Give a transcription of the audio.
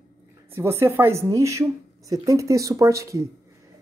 Se você faz nicho, você tem que ter esse suporte aqui.